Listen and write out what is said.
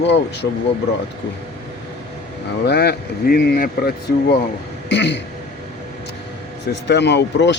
Щоб в обратку. Але він не працював. Система упрощення.